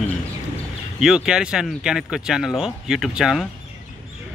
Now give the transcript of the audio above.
यो क्यारिस end क्यानेथको channel हो, YouTube channel.